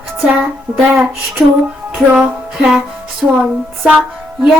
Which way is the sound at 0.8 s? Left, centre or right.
Right.